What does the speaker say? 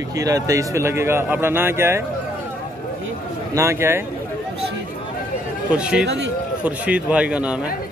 खीरा 23 पे लगेगा। अपना नाम क्या है? नाम क्या है? खुर्शीद। खुर्शीद भाई का नाम है।